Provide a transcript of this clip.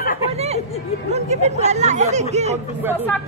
Konnen, moun ki fin bwè la, e li gen.